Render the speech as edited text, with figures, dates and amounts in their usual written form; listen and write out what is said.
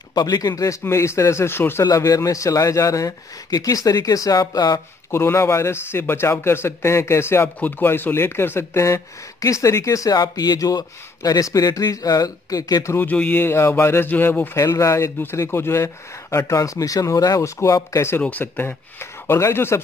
Public interest में इस तरह से सोशल अवेयरनेस चलाए जा रहे हैं कि किस तरीके से आप कोरोना वायरस से बचाव कर सकते हैं, कैसे आप खुद को आइसोलेट कर सकते हैं, किस तरीके से आप ये जो रेस्पिरेटरी के थ्रू जो ये वायरस जो है वो फैल रहा है, एक दूसरे को जो है ट्रांसमिशन हो रहा है, उसको आप कैसे रोक सकते हैं। और गाइस जो सब